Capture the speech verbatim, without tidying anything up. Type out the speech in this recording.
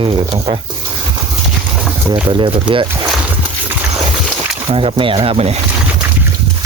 อตรงไป เรื่อยไปเรื่อยไปเรื่อย มากับแม่นะครับวันนี้